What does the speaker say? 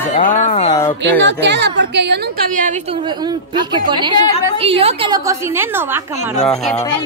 Ah, ok. Y no queda porque yo nunca había visto un pisque con eso. Y yo que lo cociné no va, camarón. Qué pena.